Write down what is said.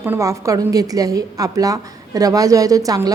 आपण वाफ काढून घेतली आहे. आपला रवा जो आहे तो चांगला.